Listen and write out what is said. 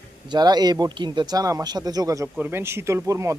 যারা এই বোর্ড কিনতে চান আমার সাথে যোগাযোগ করবেন। শীতলপুর।